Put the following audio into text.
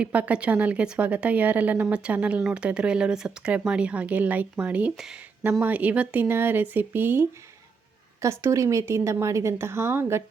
ವಿಪಾಕ ಚಾನಲ್ಗೆ ಸ್ವಾಗತ. ಯಾರೆಲ್ಲ ನಮ್ಮ ಚಾನಲ್ ನೋಡ್ತಾ ಇದ್ದರು ಎಲ್ಲರೂ ಸಬ್ಸ್ಕ್ರೈಬ್ ಮಾಡಿ, ಹಾಗೆ ಲೈಕ್ ಮಾಡಿ. ನಮ್ಮ ಇವತ್ತಿನ ರೆಸಿಪಿ ಕಸ್ತೂರಿ ಮೇಥಿಯಿಂದ ಮಾಡಿದಂತಹ ಗಟ್ಟಿ.